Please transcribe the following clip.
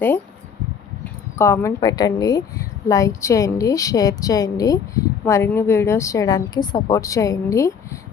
Comment పెట్టండి, like చేయండి, share చేయండి. మరిన్ని వీడియోస్ చేయడానికి సపోర్ట్ చేయండి.